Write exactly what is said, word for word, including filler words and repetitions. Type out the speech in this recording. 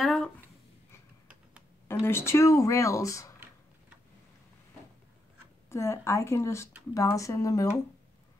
That out. And there's two rails that I can just balance it in the middle.